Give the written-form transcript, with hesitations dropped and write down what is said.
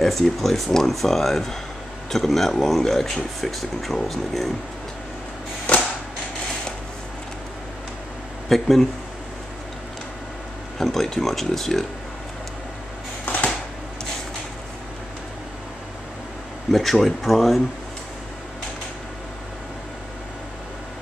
After you play 4 and 5, it took them that long to actually fix the controls in the game. Pikmin. Haven't played too much of this yet. Metroid Prime.